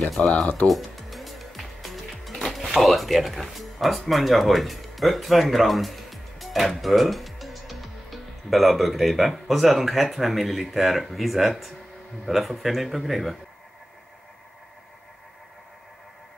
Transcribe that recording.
Található. Ha valakit érdekel. Azt mondja, hogy 50 g ebből bele a bögrébe. Hozzáadunk 70 ml vizet. Bele fog férni egy bögrébe?